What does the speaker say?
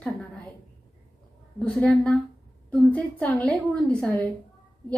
ठरणार आहे. दुसऱ्यांना तुमचे चांगले गुण दिसावेत.